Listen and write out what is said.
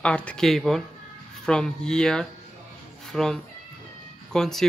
Earth cable from here, from Consi.